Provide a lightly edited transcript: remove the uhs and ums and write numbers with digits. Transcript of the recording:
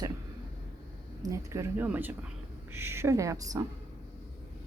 Net görünüyor mu acaba? Şöyle yapsam.